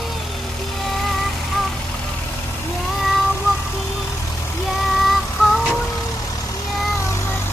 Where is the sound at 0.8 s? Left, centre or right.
Centre.